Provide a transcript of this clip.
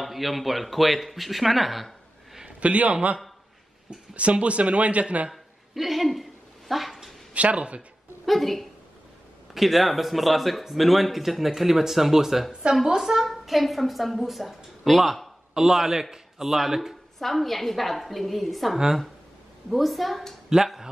ينبع، الكويت، وش معناها؟ في اليوم ها سمبوسة من وين جتنا؟ من الهند صح؟ إيش عرفك؟ ما أدري. كذا بس من راسك، من وين جتنا كلمة سمبوسة؟ سمبوسة came from سمبوسة. الله الله عليك، الله عليك. Some يعني بعض بالإنجليزي some. ها؟ بوسه. لا.